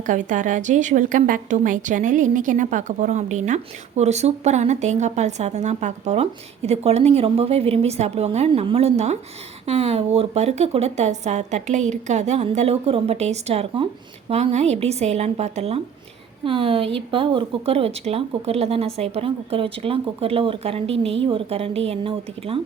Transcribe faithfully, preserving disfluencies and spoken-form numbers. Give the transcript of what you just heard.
Kavitha Rajesh, welcome back to my channel. இன்றைக்கி என்ன பார்க்க போகிறோம் அப்படின்னா, ஒரு சூப்பரான தேங்காய் பால் சாதம் தான் பார்க்க போகிறோம். இது குழந்தைங்க ரொம்பவே விரும்பி சாப்பிடுவாங்க, நம்மளும் தான். ஒரு பருக்கு கூட த ச தட்டில் இருக்காது, அந்தளவுக்கு ரொம்ப டேஸ்ட்டாக இருக்கும். வாங்க எப்படி செய்யலான்னு பார்த்துடலாம். இப்போ ஒரு குக்கர் வச்சுக்கலாம். குக்கரில் தான் நான் செய்ய போகிறேன். குக்கர் வச்சுக்கலாம். குக்கரில் ஒரு கரண்டி நெய், ஒரு கரண்டி எண்ணெய் ஊற்றிக்கலாம்.